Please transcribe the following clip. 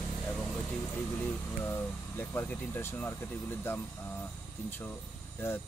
এবং এইগুলি black market, international market এগুলির দাম 300।